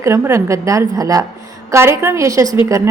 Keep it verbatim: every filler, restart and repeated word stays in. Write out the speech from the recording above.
कार्यक्रम रंगतदार झाला. कार्यक्रम यशस्वी करण्यात.